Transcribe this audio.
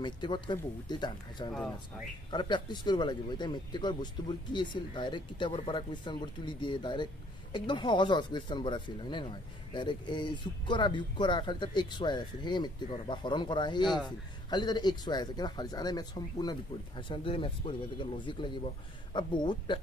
মেট্ৰিকতকৈ বহুতেই টান higher secondary maths, কাৰণ প্ৰেক্টিচ কৰিব লাগিব। এতিয়া মেট্ৰিকৰ বস্তুবোৰ কি আছিল, ডাইৰেক্ট কিতাপৰ পৰা কুৱেশ্যনবোৰ তুলি দিয়ে, ডাইৰেক্ট একদম সহজ সহজ কুৱেশ্যনবোৰ আছিল, হয়নে নহয়? ডাইৰেক্ট এই যোগ কৰা, বিয়োগ কৰা, খালি তাত এক্স ৱাই আছিল, সেয়ে মেট্ৰিকৰ, বা হৰণ কৰা সেয়ে আছিল, খালি তাতে এক্স ৱাই আছে। কিন্তু higher secondary maths সম্পূৰ্ণ বিপৰীত। Higher secondary maths পঢ়িব লাগে লজিক লাগিব বা বহুত।